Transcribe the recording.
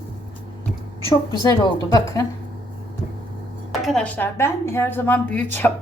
Çok güzel oldu bakın. Arkadaşlar ben her zaman büyük.